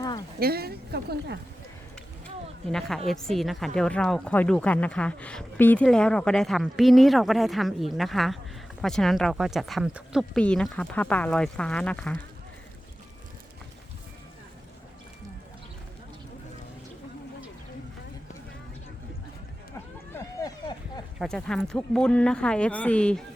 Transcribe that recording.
เนี่ยขอบคุณค่ะ นี่นะคะ FC นะคะ เดี๋ยวเราคอยดูกันนะคะ ปีที่แล้วเราก็ได้ทำปีนี้เราก็ได้ทำอีกนะคะ เพราะฉะนั้นเราก็จะทำทุกๆปีนะคะผ้าป่าลอยฟ้านะคะ เราจะทำทุกบุญนะคะ FC